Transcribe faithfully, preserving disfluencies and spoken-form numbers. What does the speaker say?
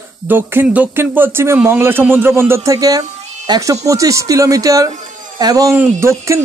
দক্ষিণ দক্ষিণ পশ্চিমে মংলা সমুদ্র বন্দর থেকে একশো পঁচিশ কিলোমিটার এবং দক্ষিণ।